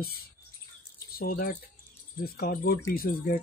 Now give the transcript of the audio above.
So that these cardboard pieces get.